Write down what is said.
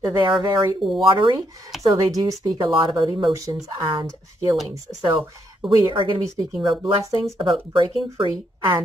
They are very watery, so they do speak a lot about emotions and feelings. So we are going to be speaking about blessings, about breaking free, and